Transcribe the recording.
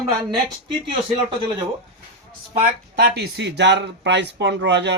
আমরা নেক্সট তৃতীয় সেলারটা চলে যাব, স্পার্ক 30C, যার প্রাইস 15,000।